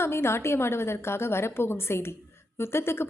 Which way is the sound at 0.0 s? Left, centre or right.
Left.